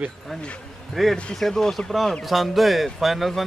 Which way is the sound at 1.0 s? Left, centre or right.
Centre.